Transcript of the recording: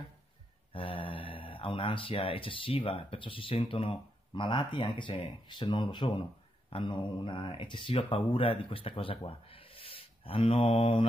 a un'ansia eccessiva, perciò si sentono malati anche se non lo sono, hanno una eccessiva paura di questa cosa qua. Hanno una